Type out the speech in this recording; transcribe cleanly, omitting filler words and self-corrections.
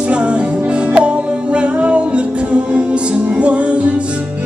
Flying all around the coast and once.